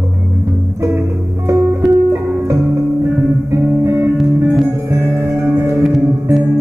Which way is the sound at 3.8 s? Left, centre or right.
Right.